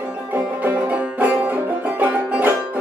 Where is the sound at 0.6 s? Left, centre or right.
Centre.